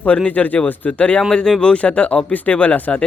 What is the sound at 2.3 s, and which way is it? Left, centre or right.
Speech, left.